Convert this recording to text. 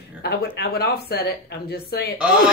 I would offset it. I'm just saying.